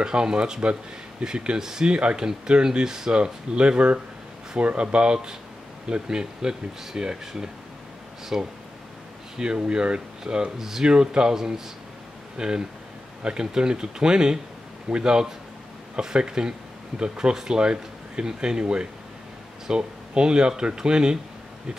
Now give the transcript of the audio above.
How much, but if you can see, I can turn this lever for about, let me see actually. So here we are at 0 thousandths, and I can turn it to 20 without affecting the crossslide in any way. So only after 20 it